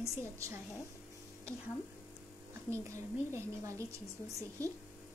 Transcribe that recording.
से अच्छा है कि हम अपने घर में रहने वाली चीज़ों से ही।